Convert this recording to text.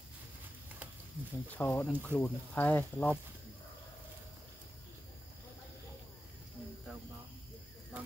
ខ្ញុំឈរនឹងខ្លួនផែត្រឡប់ ទៅមក។